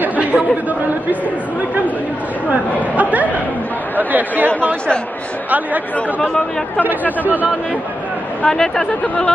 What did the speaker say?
Ja mówię, dobra, lepiej się zmykam, zanim coś złego. A ten? Wiesz, jedno i ten. Ale jak zadowolony, jak Tomek zadowolony, Aneta zadowolona.